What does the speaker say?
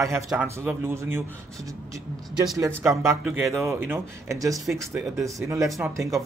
I have chances of losing you. So just let's come back together, and just fix this, let's not think of.